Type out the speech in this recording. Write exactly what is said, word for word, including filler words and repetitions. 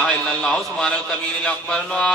إلا الله سبحان الكبير الأكبر.